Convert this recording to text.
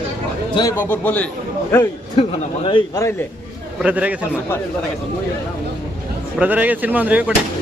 ಜೈ Babur ಬೋಲಿ. Brother, ಹೇಗೆ cinema? Brother, ಹೇಗೆ cinema? ಒಂದು ರಿವ್ಯೂ ಕೊಡಿ.